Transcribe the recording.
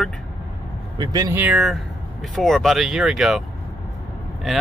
We've been here before, about a year ago, and